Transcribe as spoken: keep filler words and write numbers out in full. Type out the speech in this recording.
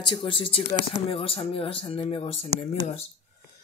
Chicos y chicas, amigos, amigas, enemigos, enemigas.